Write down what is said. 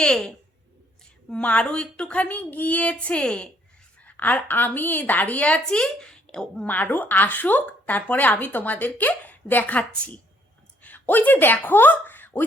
মারু একটুখানি গিয়েছে, আর আমি দাঁড়িয়ে আছি। মারু আসুক, তারপরে আমি তোমাদেরকে দেখাচ্ছি। ওই যে দেখো, ওই।